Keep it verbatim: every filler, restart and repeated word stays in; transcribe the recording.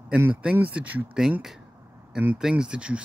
And the things that you think and the things that you